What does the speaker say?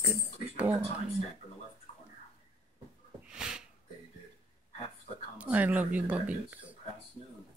Good Please note the boy. timestamp in the left corner. They did half the I love you, Bobby. Till past noon.